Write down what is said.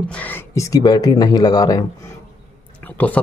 इसकी बैटरी नहीं लगा रहे हैं। तो सब।